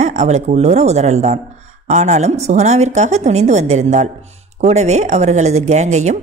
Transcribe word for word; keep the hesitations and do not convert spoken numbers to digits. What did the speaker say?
அவளுக்கு உள்ளூர உதறல்தான். ஆனாலும் சுகுணாவிற்காக துணிந்து வந்திருந்தாள். கூடவே அவர்களது கேங்கையும்.